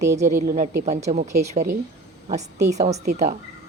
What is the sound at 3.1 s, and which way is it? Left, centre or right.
Speech, right.